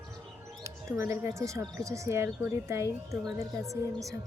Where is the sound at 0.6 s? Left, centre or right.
Right.